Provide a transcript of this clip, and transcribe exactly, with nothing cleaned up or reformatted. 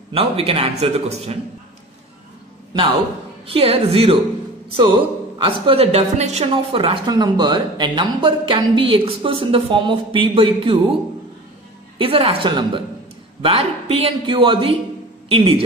Now we can answer the question. Now here zero. So as per the definition of a rational number, a number can be expressed in the form of p by q is a rational number, where p and q are the integers.